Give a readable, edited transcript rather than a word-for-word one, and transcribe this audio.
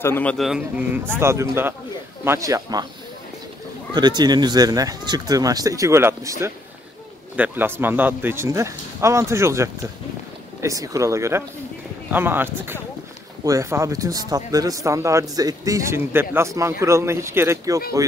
Tanımadığın stadyumda maç yapma pratiğinin üzerine çıktığı maçta 2 gol atmıştı. Deplasmanda attığı için de avantaj olacaktı eski kurala göre. Ama artık UEFA bütün statları standartize ettiği için deplasman kuralına hiç gerek yok. O